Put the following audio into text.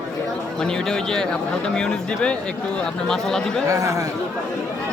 মানে ওইটা ওই যে হালকা মিউনিস দিবে, একটু আপনার মশলা দিবে। হ্যাঁ হ্যাঁ হ্যাঁ।